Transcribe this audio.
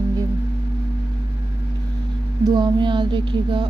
दुआ में याद रखिएगा।